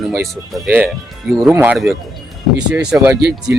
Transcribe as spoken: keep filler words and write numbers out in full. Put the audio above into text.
ಅನ್ವಯಿಸುತ್ತದೆ. ಇವರು ಮಾಡಬೇಕು. ವಿಶೇಷವಾಗಿ ಜಿಲ್ಲೆ.